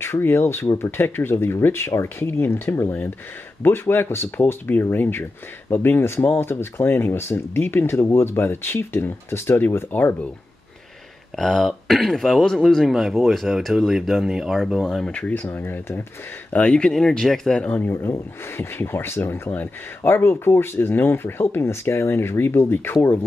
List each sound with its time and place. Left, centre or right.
0.0 s speech: left
11.3 s speech: centre
15.0 s speech: centre
15.4 s speech: left
16.5 s speech: centre
18.6 s speech: left